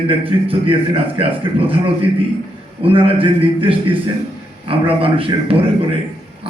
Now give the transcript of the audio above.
নেতৃত্ব দিয়েছেন আজকে প্রধান অতিথি, ওনারা যে নির্দেশ দিয়েছেন, আমরা মানুষের ঘরে ঘরে।